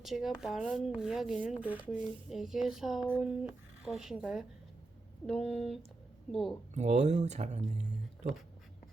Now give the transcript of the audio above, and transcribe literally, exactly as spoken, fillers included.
제가 말한 이야기는 누구에게서 온 것인가요? 농부. 어휴, 잘하네. 또.